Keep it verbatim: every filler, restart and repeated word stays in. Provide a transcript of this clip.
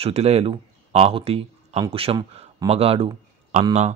శృతిలయలు, ఆహుతి, అంకుశం, మగాడు, అన్న.